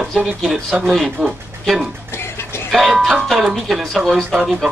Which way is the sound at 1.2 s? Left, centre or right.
Centre.